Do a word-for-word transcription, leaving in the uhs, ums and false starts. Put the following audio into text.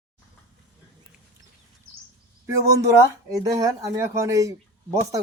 প্রিয় বন্ধুরা, এই দেখেন আমি এখন এই বস্তা।